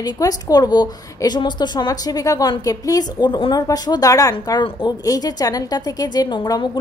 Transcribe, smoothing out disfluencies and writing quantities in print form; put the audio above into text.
Request করব এ সমস্ত সমাজসেবিকাগণকে, please ওনার পাশেও দাঁড়ান, কারণ এই যে চ্যানেলটা থেকে যে নোংরামোগুলো।